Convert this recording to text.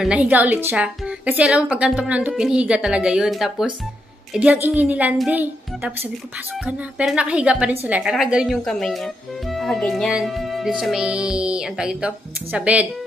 Nahiga ulit siya. Kasi alam mo, pag antok na antok yun, higa talaga yun. Tapos, edi ang ingay ni Lande. Tapos sabi ko, pasok ka na. Pero nakahiga pa rin sila. Nakaganon yung kamay niya. Nakaganyan. Dun sa may, ang tawag ito, sa bed.